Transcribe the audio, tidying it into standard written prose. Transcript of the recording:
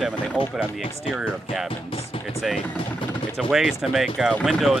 Them and they open on the exterior of cabins. It's a ways to make windows.